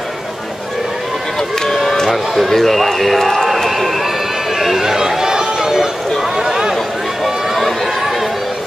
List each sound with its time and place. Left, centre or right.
2.0 s a man's voice: centre
2.5 s a man's voice: centre
3.4 s run: centre
4.6 s speech: centre
4.8 s run: centre
6.3 s a sound: right